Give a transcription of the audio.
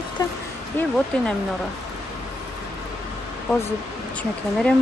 Гирифтем. И вот ин аминора. Ҳозир чӣ мекунем, мерем.